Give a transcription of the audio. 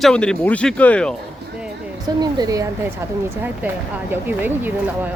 자분들이 모르실 거예요. 네. 손님들이한테 자동이체 할 때, 아, 여기 외국 이름 나와요.